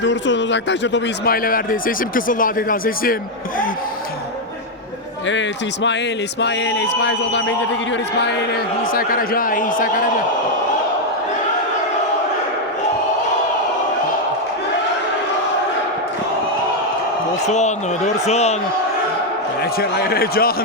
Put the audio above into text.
Dursun uzaklaştır topu İsmail'e verdi. Sesim kısıldı adeta sesim. Evet İsmail, İsmail, İsmail soldan belirdi gidiyor İsmail. İsa Karaca, İsa Karaca. Dursun, Dursun. Eray Can.